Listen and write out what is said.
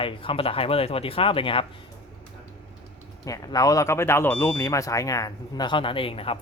คำภาษาไทยว่าเลยสวัสดีครับอะไรเงี้ยครับ เนี่ยแล้วเราก็ไปดาวน์โหลดรูปนี้มาใช้งานเท่านั้นเองนะครับ